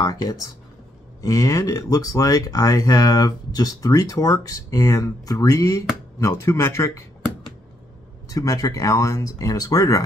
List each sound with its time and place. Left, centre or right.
0.0 s speech: left
8.3 s speech: left